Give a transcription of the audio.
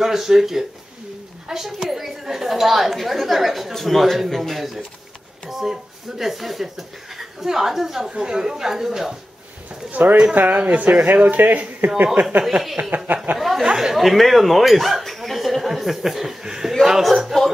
Gotta shake it. I shook it a lot. Where's the direction? Too much, I No think. magic. 됐어요. 너 됐어요, 됐어. 선생님 앉아서 잡으세요. 여기 앉으세요. Sorry, Pam, is your head okay? No, it's bleeding. It made a noise. You almost poked.